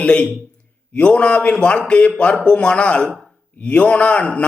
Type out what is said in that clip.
இல்லை. யோனாவின் வாழ்க்கையை பார்ப்போமானால், யோனா.